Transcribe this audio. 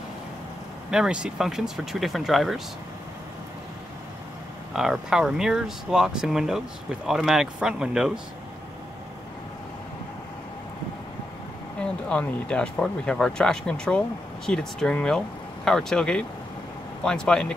Memory seat functions for two different drivers. Our power mirrors, locks, and windows with automatic front windows. And on the dashboard we have our traction control, heated steering wheel, power tailgate, blind spot indicator.